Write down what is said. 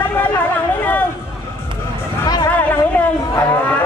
เดินถอยหลังนิดนึง ถอยหลังนิดนึง